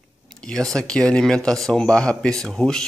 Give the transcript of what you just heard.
E essa aqui é a alimentação barra PC Rust.